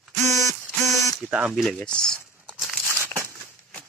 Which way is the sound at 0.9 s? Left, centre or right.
Centre.